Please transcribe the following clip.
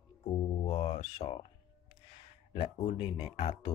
Kuwasa. Lek unine.